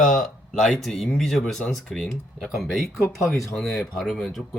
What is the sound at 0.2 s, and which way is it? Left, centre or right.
Speech, centre.